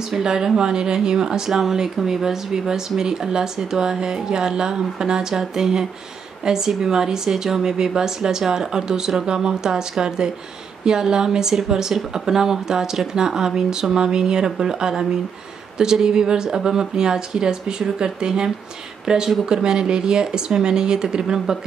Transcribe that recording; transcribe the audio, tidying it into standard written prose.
बिस्मिल्लाहिर्रहमानिर्रहीम। अस्सलाम वालेकुम वीवर्स। मेरी अल्लाह से दुआ है, या अल्लाह हम पनाह चाहते हैं ऐसी बीमारी से जो हमें बेबस, लाचार और दूसरों का मोहताज कर दे। या अल्लाह हमें सिर्फ़ और सिर्फ अपना मोहताज रखना, आमीन सुम्मा आमीन या रब्बुल आलमीन। तो चलिए वीवर्स, अब हम अपनी आज की रेसिपी शुरू करते हैं। प्रेशर कुकर मैंने ले लिया, इसमें मैंने ये तकरीबन बकरे